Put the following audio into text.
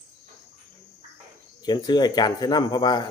เขียนชื่ออาจารย์ใส่นำ เพราะว่า